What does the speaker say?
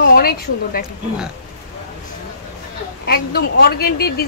অনেক সুন্দর দেখেন, একদম অর্গেন্ডি।